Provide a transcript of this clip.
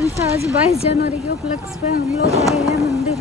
आज 22 जनवरी के उपलक्ष्य पे हम लोग आए हैं मंदिर।